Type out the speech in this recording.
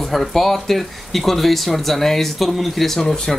Harry Potter, e quando veio Senhor dos Anéis, e todo mundo queria ser o novo Senhor.